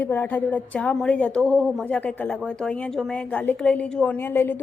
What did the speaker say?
પરાઠા જોડે ચા મળી જાય તો ઓહો, મજા કંઈક અલગ હોય. તો અહીંયા જો મેં ગાર્લિક લઈ લીધું, ઓનિયન લઈ લીધું.